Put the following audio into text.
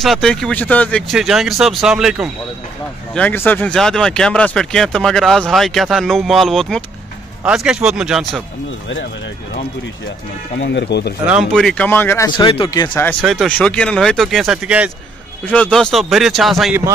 تُہۍ ہیٚکِو وٕچھِتھ حظ، ییٚکیٛاہ چھِ جہانگیٖر صٲب، السلام علیکم۔ وعلیکم السلام۔ جہانگیٖر صٲب چھُنہٕ زیادٕ یِوان کیمراہَس پٮ۪ٹھ کینٛہہ تہٕ مگر آز ہاے کیٛاہ تام نوٚو مال ووتمُت۔ آز کیٛاہ چھُ ووتمُت جان صٲب؟ اَتھ منٛز واریاہ ویرایٹی، رامپوٗری چھِ یَتھ منٛز، کمانگر کوتر چھِ۔ رامپوٗری، کمانگر، اَسہِ ہٲیتو کینٛژھا، اَسہِ ہٲیتو، شوقیٖنَن ہٲیتو کینٛژھا، تِکیٛازِ وٕچھِو حظ دوستو، بٔرِتھ چھِ آسان یہِ۔